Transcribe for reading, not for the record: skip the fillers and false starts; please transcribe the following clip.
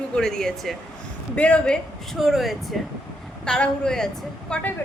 করে দিয়েছে, বেরোবে, শো রয়েছে, তাড়াহুড়োয় আছে। কটায়?